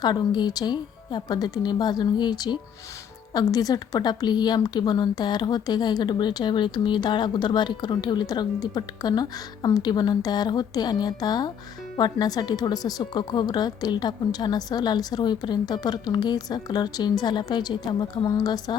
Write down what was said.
काढून घ्यायची. या पद्धतीने भाजून घ्यायची. अगदी झटपट आपली ही आमटी बनवून तयार होते. घाई गडबडीच्या वेळी तुम्ही डाळ अगोदर बारीक करून ठेवली तर अगदी पटकन आमटी बनवून तयार होते. आणि आता वाटण्यासाठी थोडंसं सुकं खोबरं तेल टाकून छान असं लालसर होईपर्यंत परतून घ्यायचं. कलर चेंज झाला पाहिजे, त्यामुळे खमंग असा.